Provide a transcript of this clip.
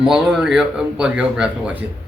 મલોનો ઉપાધિ વપરાતો હોય છે.